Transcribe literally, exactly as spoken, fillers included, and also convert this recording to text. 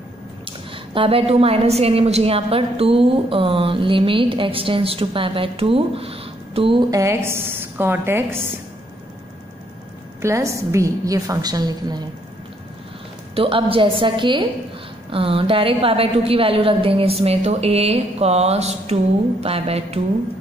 Pi by two minus यानी मुझे यहाँ पर two limit x tends to pi by two two x cot x plus b ये function लिखना है। तो अब जैसा कि direct pi by two की वैल्यू रख देंगे इसमें, तो a cos two pi by two।